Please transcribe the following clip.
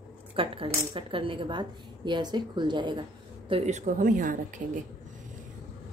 Cut कर लेंगे। Cut करने के बाद ये ऐसे खुल जाएगा, तो इसको हम यहाँ रखेंगे।